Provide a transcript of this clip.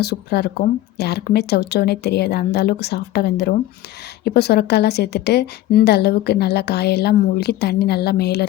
சூப்பராக இருக்கும். யாருக்குமே சவுச்சவுனே தெரியாது, அந்த அளவுக்கு சாஃப்டாக வெந்துடும். இப்போ சொரக்காலாம் சேர்த்துட்டு இந்த அளவுக்கு நல்லா காயெல்லாம் மூழ்கி தண்ணி நல்லா மேலே.